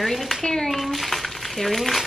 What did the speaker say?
Sharing is caring. Caring is